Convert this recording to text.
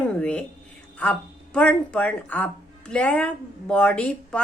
वे आपण पण आपल्या बॉडी.